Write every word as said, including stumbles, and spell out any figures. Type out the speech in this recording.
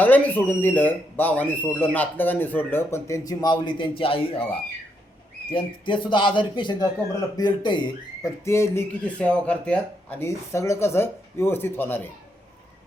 सगळ्यांनी सोडून दिलं, भावानी सोडलं, नातलगांनी सोडलं, पण त्यांची माऊली, त्यांची आई हवा, त्यां ते सुद्धा आजारी पेशंट, कमरेला बेल्ट आहे, पण ते लेकीची सेवा करतात आणि सगळं कसं व्यवस्थित होणार आहे.